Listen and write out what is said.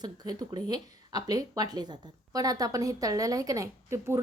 सगळे तुकडे हे आपले वाटले जातात. पण आता आपण हे तळलेलं आहे की नाही ते पूर्ण.